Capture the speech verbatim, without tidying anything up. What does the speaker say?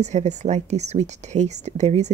Have a slightly sweet taste. There is a